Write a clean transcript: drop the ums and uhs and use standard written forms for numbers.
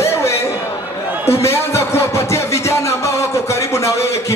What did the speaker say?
Wewe umeanza kuwapatia vijana ambao wako karibu na wewe.